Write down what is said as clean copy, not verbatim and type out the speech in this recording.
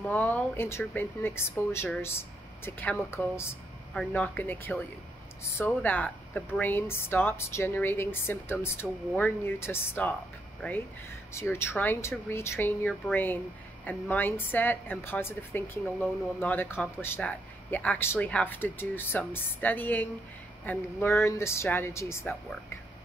Small intermittent exposures to chemicals are not going to kill you, so that the brain stops generating symptoms to warn you to stop, right? So you're trying to retrain your brain, and mindset and positive thinking alone will not accomplish that. You actually have to do some studying and learn the strategies that work.